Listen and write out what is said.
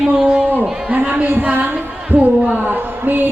โมนะคะมีทั้งถั่วมี